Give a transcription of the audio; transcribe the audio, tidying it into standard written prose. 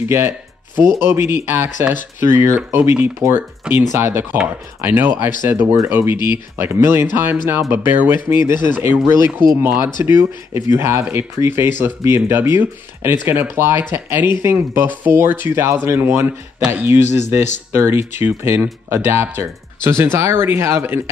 You get full OBD access through your OBD port inside the car. I know I've said the word OBD like a million times now, but bear with me. This is a really cool mod to do if you have a pre-facelift BMW, and it's going to apply to anything before 2001 that uses this 32-pin adapter. So since I already have an